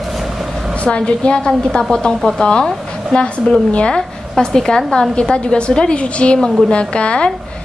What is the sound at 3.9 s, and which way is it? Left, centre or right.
A woman's voice, centre.